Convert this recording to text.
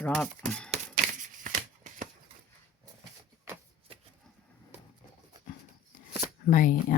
Sarap. May